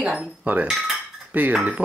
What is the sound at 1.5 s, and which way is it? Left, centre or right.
Speech, right.